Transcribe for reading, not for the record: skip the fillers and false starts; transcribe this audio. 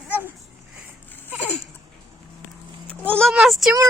Olamaz, çamur.